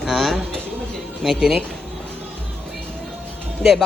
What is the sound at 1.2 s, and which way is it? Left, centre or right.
Speech, centre.